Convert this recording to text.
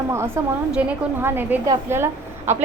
असं म्हणून जेणेकरून हा नैवेद्य आपल्याला आपल्या.